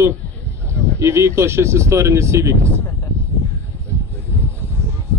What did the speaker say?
Įvyko šis istorinis įvykis.